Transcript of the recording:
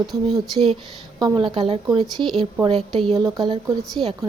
প্রথমে হচ্ছে কমলা কালার করেছি, এরপরে একটা ইয়েলো কালার করেছি, এখন।